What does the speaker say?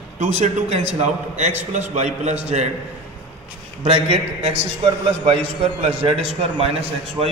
2 से 2 cancel out, x plus y plus z bracket x square plus y square plus z square minus xy।